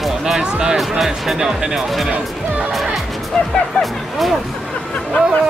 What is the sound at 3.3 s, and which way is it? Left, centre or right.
Speech, centre.